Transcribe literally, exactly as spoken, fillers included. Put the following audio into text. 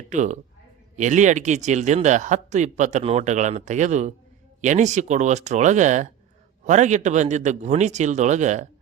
ಇಟ್ಟು ಎಲಿ ಅಡಿಕೆ ಚೀಲದಿಂದ ಹತ್ತು ಇಪ್ಪತ್ತರ ನೋಟುಗಳನ್ನು ತೆಗೆದು ಎಣಿಸಿ ಕೊಡುವಷ್ಟರೊಳಗೆ ಹೊರಗಿಟ್ಟು ಬಂದಿದ್ದ ಗೋಣಿ ಚೀಲದೊಳಗೆ.